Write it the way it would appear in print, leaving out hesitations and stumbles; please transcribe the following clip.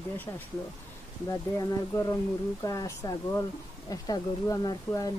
দেশ আসলো। বাদে আমার গরম মুরুক আর ছাগল, একটা গরু আমার ফুয়া।